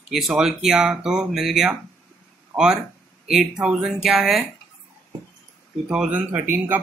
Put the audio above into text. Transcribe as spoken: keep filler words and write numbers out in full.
ये सॉल्व किया तो मिल गया। और एट थाउजेंड क्या है, two thousand thirteen का।